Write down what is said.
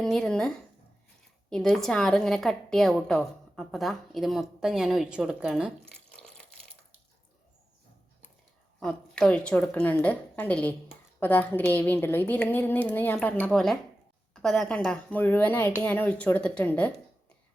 ഇരുന്ന് ഇത് ചാറ് ഇങ്ങനെ കട്ടിയാവും കേട്ടോ. അപ്പോൾ ദാ ഇത് മൊത്തം ഞാൻ ഒഴിച്ചു കൊടുക്കുകയാണ്. മൊത്തം ഒഴിച്ചു കൊടുക്കുന്നുണ്ട്, കണ്ടില്ലേ? അപ്പോൾ അതാ ഗ്രേവി ഉണ്ടല്ലോ, ഇത് ഇരുന്നിരുന്നിരുന്ന് ഞാൻ പറഞ്ഞ പോലെ. അപ്പോൾ അതാ കണ്ട, മുഴുവനായിട്ട് ഞാൻ ഒഴിച്ചു കൊടുത്തിട്ടുണ്ട്.